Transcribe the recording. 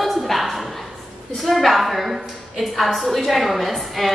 Go to the bathroom next. This is our bathroom. It's absolutely ginormous, and